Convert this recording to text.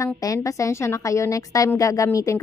Ng pen. Pasensya na kayo. Next time gagamitin ko.